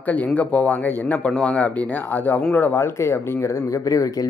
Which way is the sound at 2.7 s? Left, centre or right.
Left.